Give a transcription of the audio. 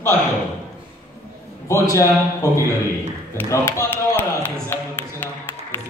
Bacău. Vocea copilăriei. Pentru a patra oară astăzi se află pe scena.